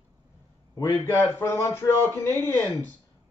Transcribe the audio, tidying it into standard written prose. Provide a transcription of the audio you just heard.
We've got for the Montreal Canadiens,